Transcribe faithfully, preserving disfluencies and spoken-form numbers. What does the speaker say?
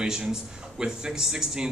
With sixteen.